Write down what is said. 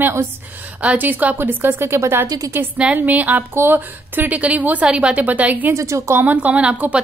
मैं उस चीज को आपको डिस्कस करके बताती हूँ, क्योंकि स्नेल में आपको थ्योरेटिकली वो सारी बातें बताई गई हैं जो कॉमन कॉमन आपको पता।